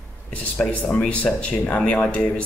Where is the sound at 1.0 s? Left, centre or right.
Centre.